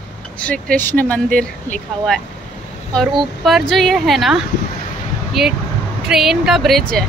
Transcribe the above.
श्री कृष्ण मंदिर लिखा हुआ है। और ऊपर जो ये है ना, ये ट्रेन का ब्रिज है।